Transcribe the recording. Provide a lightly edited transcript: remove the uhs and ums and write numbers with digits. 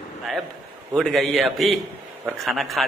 साहब उठ गई है अभी और खाना खा।